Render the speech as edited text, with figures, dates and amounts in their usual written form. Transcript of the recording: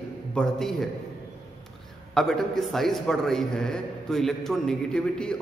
बढ़ती है। अब एटम की साइज बढ़ रही है तो इलेक्ट्रोनेगेटिविटी।